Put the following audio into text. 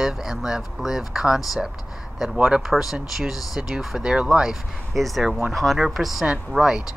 Live and let live concept, that what a person chooses to do for their life is their 100% right.